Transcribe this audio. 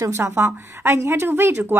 正上方。哎，你看这个位置。